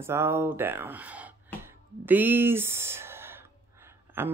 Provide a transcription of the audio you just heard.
It's all down. These, I